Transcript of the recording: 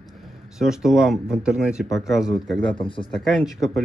Все, что вам в интернете показывают, когда там со стаканчика